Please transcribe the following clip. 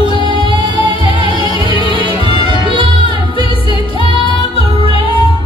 Life is a cabaret.